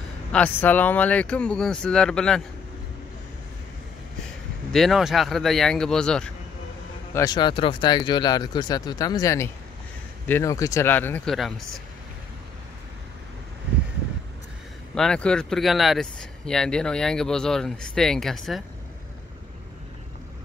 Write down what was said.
Assalomu alaykum. Bugun sizlar bilan Denov shahrida yangi bozor va shu atrofdagi joylarni ko'rsatib o'tamiz, ya'ni Denov ko'chalarini ko'ramiz. Mana ko'rib turganlaringiz, ya'ni Denov yangi bozorining stenkasi.